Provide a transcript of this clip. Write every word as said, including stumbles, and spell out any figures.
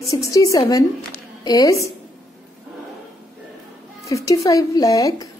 sixty-seven is fifty-five lakh.